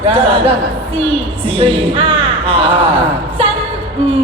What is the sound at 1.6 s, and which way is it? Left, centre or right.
Speech, right.